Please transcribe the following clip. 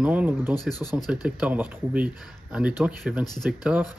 Donc dans ces 67 hectares, on va retrouver un étang qui fait 26 hectares.